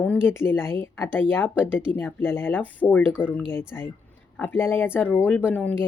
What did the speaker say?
घेतलेला आहे. आता या पद्धतीने आपल्याला ह्याला फोल्ड करून घ्यायचं आहे. आपल्याला याचा रोल बनवून घ्यायचा.